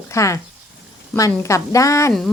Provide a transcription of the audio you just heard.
ค่ะ หมั่นกลับด้าน